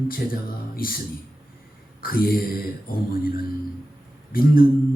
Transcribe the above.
제자가 있으니 그의 어머니는 믿는